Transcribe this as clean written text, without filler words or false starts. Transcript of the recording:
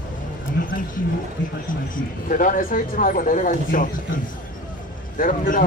강력한 힘으로 뒷받침할 수 있도록 계단에 서 있지 말고 내려가십시오. 내려갑니다.